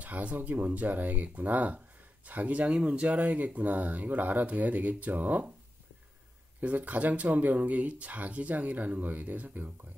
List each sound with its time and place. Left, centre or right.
0.0 s speech: right
6.6 s speech: right